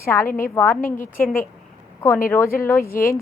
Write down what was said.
Shalini warning ఇచ్చింది. కొన్ని రోజుల్లో ఏం.